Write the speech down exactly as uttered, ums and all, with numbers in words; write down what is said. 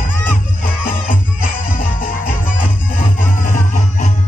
(no speech)